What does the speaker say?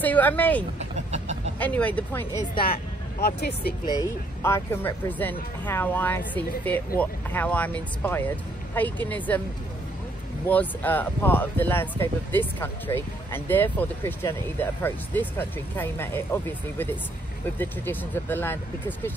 See what I mean? Anyway, the point is that artistically, I can represent how I see fit, how I'm inspired. Paganism was a part of the landscape of this country, and therefore the Christianity that approached this country came at it obviously with the traditions of the land, because